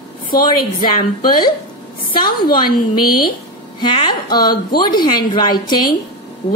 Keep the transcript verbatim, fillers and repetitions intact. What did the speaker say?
For example, someone may have a good handwriting.